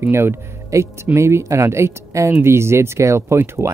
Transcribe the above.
Node 8, maybe around 8, and the Z scale 0.1.